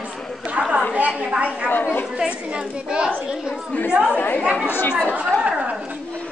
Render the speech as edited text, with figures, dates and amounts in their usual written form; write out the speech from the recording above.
How about that? Have I ever been Person of the day. No, it's my turn.